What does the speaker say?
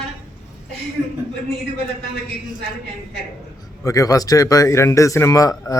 നീതി പുലർത്താൻ പറ്റിയിട്ടുണ്ടെന്നാണ് ഞാൻ കരുതുന്നത്. ഓക്കെ, ഫസ്റ്റ് ഇപ്പോൾ രണ്ട് സിനിമ.